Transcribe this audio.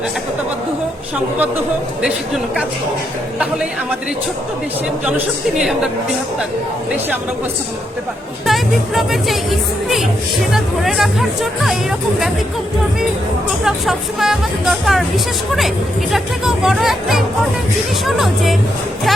একতাবদ্ধ হোক, সংঘবদ্ধ হোক, দেশের জন্য কাজ করো, তাহলেই আমাদের এই ছোট্ট দেশের জনশক্তি নিয়ে আমরা বৃহত্তর দেশে আমরা উপস্থাপন করতে পারবো। জুলাই বিপ্লবের যে স্পিরিট, সেটা ধরে রাখার জন্য এইরকম ব্যতিক্রমধর্মী প্রোগ্রাম সবসময় আমাদের দরকার। বিশেষ করে এটার থেকেও বড় একটা ইম্পর্টেন্ট জিনিস হলো যে।